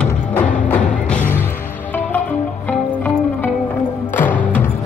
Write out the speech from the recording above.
(no speech)